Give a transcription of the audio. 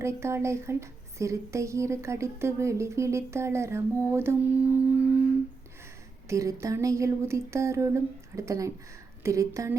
தழைகள் சிறுத்தை இரு கடித்து விழி விழித்தளர மோதும். திருத்தணியில் உதித்தருளும். அடுத்த லைன். திருத்தணி.